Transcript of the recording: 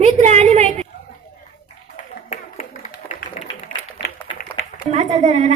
मित्र आणि मैत्रीण. माझा.